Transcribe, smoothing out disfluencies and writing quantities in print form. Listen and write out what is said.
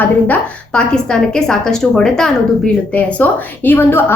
ಅದರಿಂದ ಪಾಕಿಸ್ತಾನಕ್ಕೆ ಸಾಕಷ್ಟು ಹೊಡೆತ ಅನ್ನೋದು ಬೀಳುತ್ತೆ. ಸೊ ಈ ಒಂದು